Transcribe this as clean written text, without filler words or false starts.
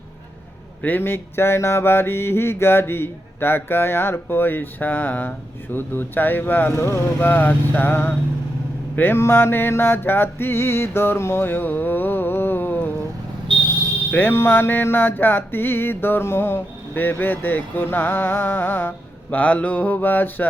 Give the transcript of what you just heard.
প্রেমিক চায় না বাড়ি গাড়ি টাকা আর পয়সা, শুধু চাই ভালোবাসা। প্রেম মানে না জাতি ধর্ম, প্রেম মানে না জাতি ধর্ম, ভেবে দেখো না ভালোবাসা।